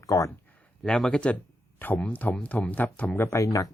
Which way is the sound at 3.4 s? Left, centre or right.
Left.